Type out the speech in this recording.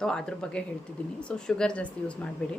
ಅದ್ರ ಬಗ್ಗೆ ಹೇಳ್ತಿದ್ದೀನಿ. ಸೊ ಶುಗರ್ ಜಾಸ್ತಿ ಯೂಸ್ ಮಾಡಬೇಡಿ.